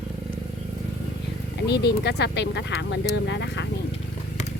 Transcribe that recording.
อันนี้ดินก็จะเต็มกระถางเหมือนเดิมแล้วนะคะนี่